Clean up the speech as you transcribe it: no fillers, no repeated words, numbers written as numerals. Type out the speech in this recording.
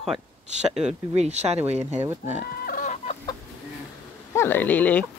It would be really shadowy in here, wouldn't it? Hello, Lulu.